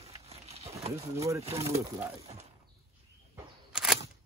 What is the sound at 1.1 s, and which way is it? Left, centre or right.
Speech, centre.